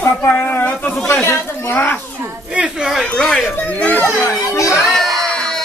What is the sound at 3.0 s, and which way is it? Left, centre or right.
Speech, centre.